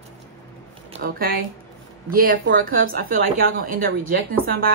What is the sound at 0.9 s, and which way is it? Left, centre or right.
Speech, right.